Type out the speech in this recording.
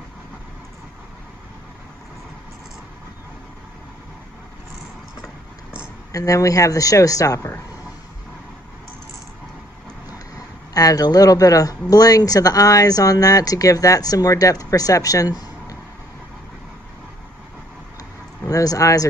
And then we have the showstopper. Added a little bit of bling to the eyes on that to give that some more depth perception. And those eyes are